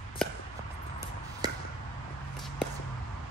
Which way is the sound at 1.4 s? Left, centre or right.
Centre.